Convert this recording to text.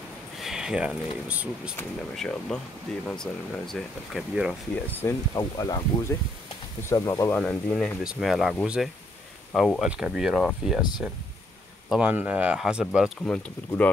يعني بصوا بسم الله ما شاء الله، دي منظر المعزة الكبيرة في السن أو العجوزة، تسمى طبعا عندنا باسمها العجوزة أو الكبيرة في السن. طبعا حسب بلدكم أنتم بتقولوها.